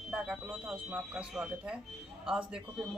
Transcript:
Dhaka cloth house में आपका स्वागत है। आज देखो फिर।